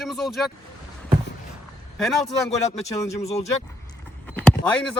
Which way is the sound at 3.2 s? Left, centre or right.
Centre.